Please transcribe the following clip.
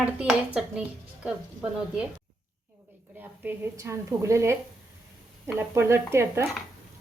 काढतीये, चटणी बनवतीये. हे बघा, इकडे आप्पे हे छान फुगलेले आहेत. याला पलटते आता.